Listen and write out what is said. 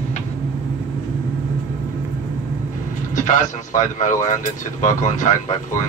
To fasten, slide the metal end into the buckle and tighten by pulling.